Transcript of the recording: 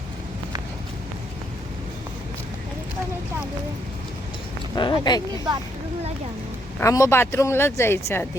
तरी पण हे चालू आहे. हा, काय? मी बाथरूमला जाणार. हा, मग बाथरूमलाच जायचं आधी.